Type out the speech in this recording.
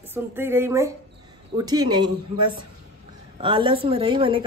सुनती रही मैं, उठी नहीं, बस आलस में रही। मैंने।